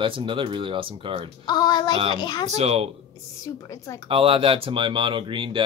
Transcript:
That's another really awesome card. Oh, I like that. It has like super. It's like I'll add that to my mono green deck.